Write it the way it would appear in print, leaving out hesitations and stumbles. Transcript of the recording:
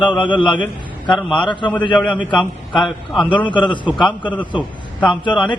लागेल, कारण महाराष्ट्रामध्ये ज्यावेळी आम्ही आंदोलन करत असतो, काम करत असतो, तर आमच्यावर अनेक.